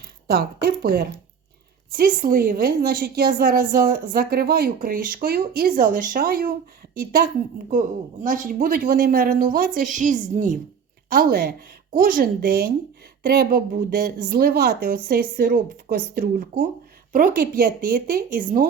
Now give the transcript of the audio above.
Так, тепер ці сливи, значить, я зараз закриваю кришкою і залишаю, і так, значить, будуть вони маринуватися 6 днів. Але кожен день треба буде зливати оцей сироп в каструльку, прокип'ятити і знову.